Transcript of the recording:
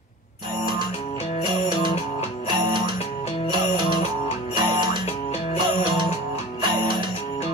(no speech)